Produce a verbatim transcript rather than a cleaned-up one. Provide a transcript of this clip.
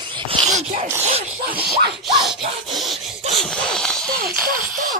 Da, da, da, da, da, da, da, da, da.